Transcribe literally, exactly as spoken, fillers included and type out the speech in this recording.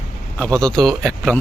আপাতত এক প্রান্ত।